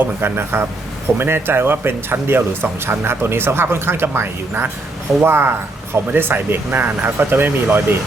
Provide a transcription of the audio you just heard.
เหมือนกันนะครับ ผมไม่แน่ใจว่าเป็นชั้นเดียวหรือ 2 ชั้นนะครับตัวนี้สภาพค่อนข้างจะใหม่อยู่นะ เพราะว่าเขาไม่ได้ใส่เบรกหน้านะครับก็จะไม่มีรอยเบรก